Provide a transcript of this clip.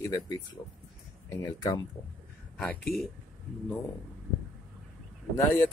Y de Bithlo en el campo. Aquí no, nadie.